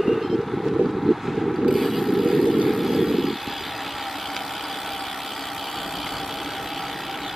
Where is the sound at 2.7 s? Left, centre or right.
Centre.